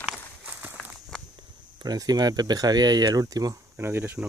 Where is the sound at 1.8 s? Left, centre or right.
Right.